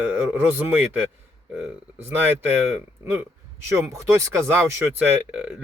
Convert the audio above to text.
Розмите. Знаєте, ну, що хтось сказав, що це.